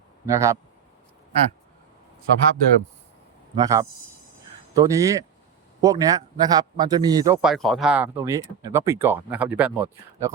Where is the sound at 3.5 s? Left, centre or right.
Centre.